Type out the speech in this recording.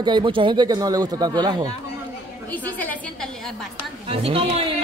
Que hay mucha gente que no le gusta tanto el ajo. Y sí se le siente bastante. Así como mi